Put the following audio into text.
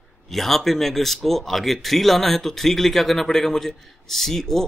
यहां पे मैं अगर इसको आगे 3 लाना है तो 3 के लिए क्या करना पड़ेगा मुझे, CO।